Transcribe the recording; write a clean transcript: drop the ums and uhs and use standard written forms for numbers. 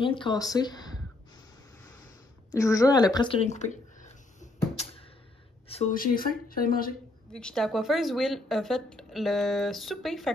Rien de cassé. Je vous jure, elle a presque rien coupé. So, j'ai faim, j'allais manger. Vu que j'étais à la coiffeuse, Will a fait le souper. Fait